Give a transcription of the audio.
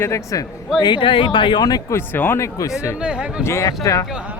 দেখছেন, এইটা এই ভাই অনেক কইছে, অনেক কইছে যে একটা।